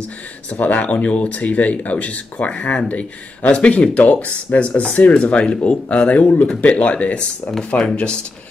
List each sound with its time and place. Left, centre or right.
0.5 s speech: left
5.2 s speech: left